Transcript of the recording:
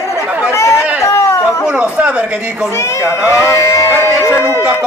Ma perché? Qualcuno lo sa perché dico Lucca, no? Perché c'è Lucca.